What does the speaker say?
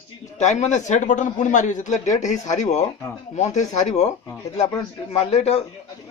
Time ମାନେ set button ପୁଣି ମାରିବେ ଯେତେବେଳେ ଡେଟ୍ ହେଇ ସାରିବ, ମନ୍ଥ ହେଇ ସାରିବ, ସେତେବେଳେ ଆପଣ ମାରିଲେ ଏଇଟା।